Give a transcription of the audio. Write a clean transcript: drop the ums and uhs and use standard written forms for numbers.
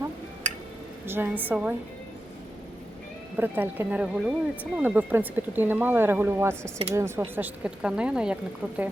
Джинсовий. Бретельки не регулюються. Ну, вони би, в принципі, тут і не мали регулюватися. Це джинсова все ж таки тканина, як не крути.